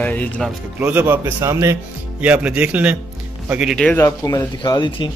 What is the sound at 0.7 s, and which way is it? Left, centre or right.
Speech, right.